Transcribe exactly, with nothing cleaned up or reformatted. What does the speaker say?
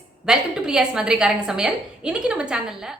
Welcome to Priya's மதுரைக்காரங்க சமையல். இன்னைக்கு நம்ம சேனல்ல